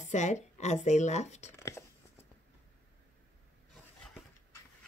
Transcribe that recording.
Said as they left.